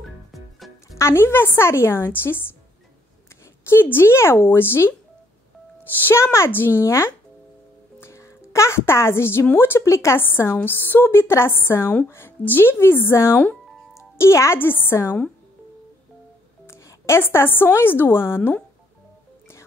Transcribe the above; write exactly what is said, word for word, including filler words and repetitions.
Aniversariantes, que dia é hoje? Chamadinha, cartazes de multiplicação, subtração, divisão e adição, estações do ano.